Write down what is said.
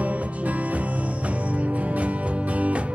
Jesus.